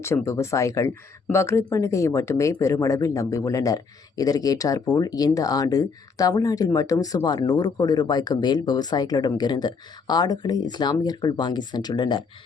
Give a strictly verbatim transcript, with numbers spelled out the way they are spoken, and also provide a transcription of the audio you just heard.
லட்சம் விவசாயிகள் பக்ரீத் பண்டிகையை மட்டுமே பெருமளவில் நம்பியுள்ளனர். இதற்கேற்றாற்போல் இந்த ஆண்டு தமிழ்நாட்டில் மட்டும் சுமார் நூறு கோடி ரூபாய்க்கு மேல் விவசாயிகளிடம் இருந்து ஆடுகளை இஸ்லாமியர்கள் வாங்கி சென்றுள்ளனர்.